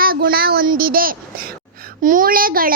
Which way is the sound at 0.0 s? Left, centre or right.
Right.